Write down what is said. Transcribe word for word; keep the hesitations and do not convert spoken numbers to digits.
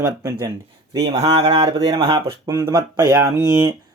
సమర్పించండి. శ్రీ మహాగణాధిపతి నమః. పుష్పం సమర్పయామి.